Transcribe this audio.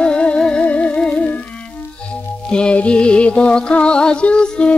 데리고 가주세요.